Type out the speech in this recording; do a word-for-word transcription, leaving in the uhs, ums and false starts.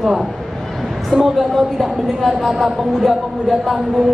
Kelak. Semoga kau tidak mendengar kata pemuda-pemuda tanggung.